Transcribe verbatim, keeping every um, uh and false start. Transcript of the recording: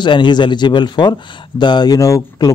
And he is eligible for the you know.